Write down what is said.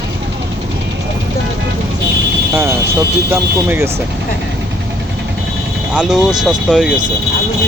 হ্যাঁ, সবজির দাম কমে গেছে, আলু সস্তা হয়ে গেছে।